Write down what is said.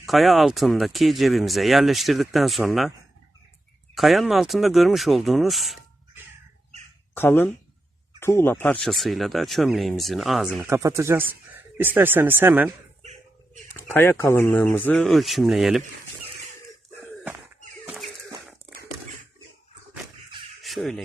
Kaya altındaki cebimize yerleştirdikten sonra kayanın altında görmüş olduğunuz kalın tuğla parçasıyla da çömleğimizin ağzını kapatacağız. İsterseniz hemen kaya kalınlığımızı ölçümleyelim. Şöyle.